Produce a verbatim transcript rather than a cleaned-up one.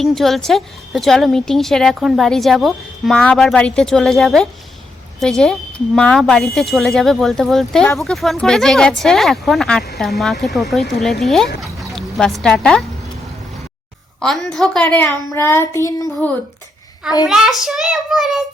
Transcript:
চলছে। তো চলো মিটিং সেরে এখন বাড়ি যাব। মা আবার বাড়িতে চলে যাবে। তো এই যে মা বাড়িতে চলে যাবে বলতে বলতে বাবুকে ফোন করে বেজে গেছে এখন আটটা। মাকে টোটোয় তুলে দিয়ে বাস টাটা। অন্ধকারে আমরা তিন ভূত। আমরা শুয়ে পড়েছি।